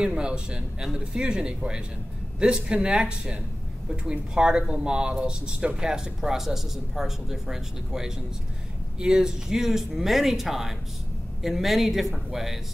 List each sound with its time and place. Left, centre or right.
0.0 s speech: centre